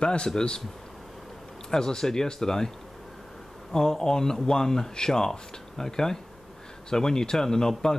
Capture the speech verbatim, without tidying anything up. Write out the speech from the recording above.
Capacitors, as I said yesterday, are on one shaft, okay? So when you turn the knob, both